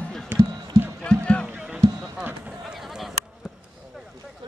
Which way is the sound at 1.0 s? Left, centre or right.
Centre.